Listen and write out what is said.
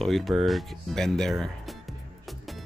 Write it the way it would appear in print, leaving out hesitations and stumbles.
Zoidberg, Bender.